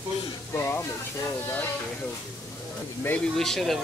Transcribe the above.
Bro, I'm a troll, bro. I can't help it. Maybe we should have.